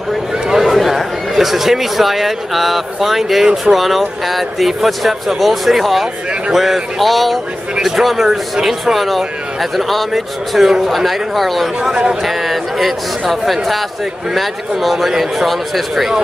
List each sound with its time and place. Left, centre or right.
0.5 s a sound: centre
1.4 s a man's voice: centre
7.7 s a sound: centre
8.0 s a man's voice: centre
11.9 s a man's voice: right
12.2 s a man's voice: centre